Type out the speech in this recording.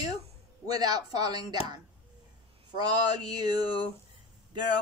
Without falling down. For all you girl